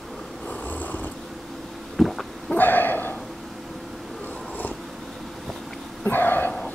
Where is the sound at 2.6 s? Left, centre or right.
Left.